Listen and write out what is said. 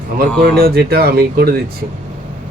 আমার করণীয় যেটা আমি করে দিচ্ছি।